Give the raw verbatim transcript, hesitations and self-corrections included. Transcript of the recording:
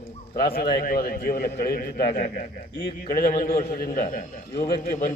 ತ್ರಾಸದಾಯಕವಾದ ಜೀವನ ಕಳೆಯುತ್ತಿದ್ದಾಗ ಈ ಕಳೆದ ಒಂದು ವರ್ಷದಿಂದ ಯೋಗಕ್ಕೆ ಬಂದು.